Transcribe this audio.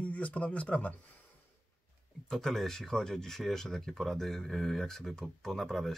Jest ponownie sprawna. To tyle, jeśli chodzi o dzisiejsze takie porady, jak sobie ponaprawiać.